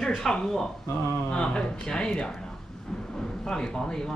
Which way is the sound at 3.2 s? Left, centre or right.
Centre.